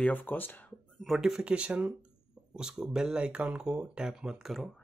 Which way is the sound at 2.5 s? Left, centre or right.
Centre.